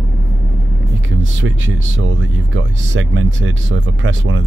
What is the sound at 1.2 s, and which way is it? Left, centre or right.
Speech, right.